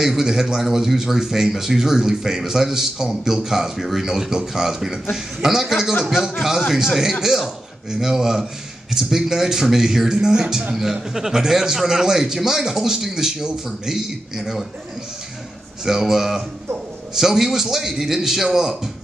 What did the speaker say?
Who the headliner was. He was very famous. He was really famous. I just call him Bill Cosby. Everybody knows Bill Cosby. I'm not going to go to Bill Cosby and say, hey, Bill, you know, it's a big night for me here tonight, and my dad's running late. Do you mind hosting the show for me? You know. So he was late. He didn't show up.